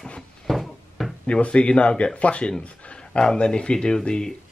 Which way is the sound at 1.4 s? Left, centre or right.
Left.